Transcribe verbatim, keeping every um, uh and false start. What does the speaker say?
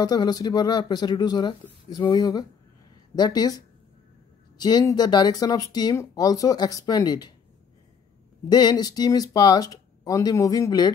होता है? वेलोसिटी बढ़ रहा है, प्रेशर रिड्यूस हो रहा है, तो इसमें वही होगा। That is, change the direction of steam, also expand it. Then steam is passed on the moving blade.